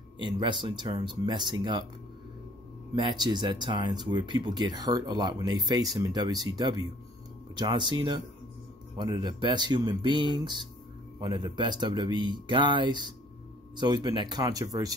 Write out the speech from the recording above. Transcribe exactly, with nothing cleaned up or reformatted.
In wrestling terms, messing up matches at times where people get hurt a lot when they face him in W C W. But John Cena, one of the best human beings, one of the best W W E guys. It's always been that controversy.